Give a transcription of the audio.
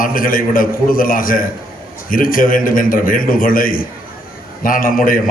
ஆண்டுகளை விட கூடுதலாக இருக்க வேண்டும் என்ற வேண்டுகோளை நான் நம்முடைய.